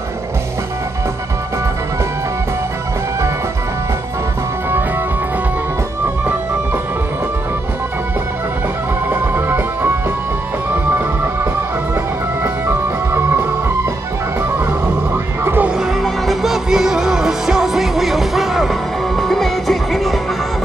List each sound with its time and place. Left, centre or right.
9.1 s music: right
12.6 s music: right
15.4 s music: right
15.8 s music: centre